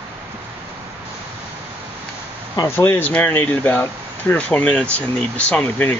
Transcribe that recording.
Our filet is marinated about 3 or 4 minutes in the balsamic vinegar.